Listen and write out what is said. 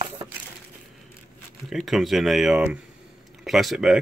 Okay, comes in a plastic bag.